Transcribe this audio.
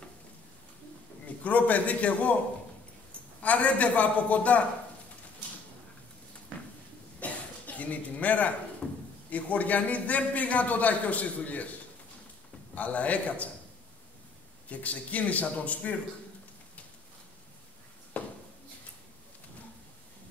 Μικρό παιδί κι εγώ, αρέντευα από κοντά. Εκείνη τη μέρα οι χωριανοί δεν πήγαν το ταχιό στις δουλειές, αλλά έκατσαν και ξεκίνησαν τον σπείρο.